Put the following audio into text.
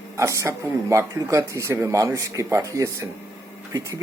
আশরাফুল মাখলুকাত হিসেবে মানুষকে পাঠিয়েছেন পৃথিবী।